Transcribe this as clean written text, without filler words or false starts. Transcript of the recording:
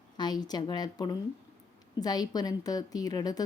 आईच्या गळ्यात पडून जाईपर्यंत ती रडत.